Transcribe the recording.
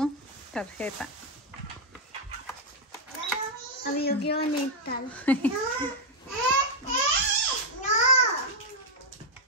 Tarjeta. A mí yo quiero conectar. No.